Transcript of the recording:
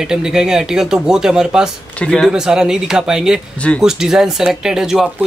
Item दिखाएंगे। Article तो बहुत है हमारे पास, वीडियो में सारा नहीं दिखा पाएंगे। कुछ डिजाइन सेलेक्टेड है जो आपको।